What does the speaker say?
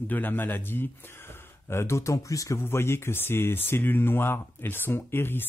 De la maladie. D'autant plus que vous voyez que ces cellules noires, elles sont hérissées.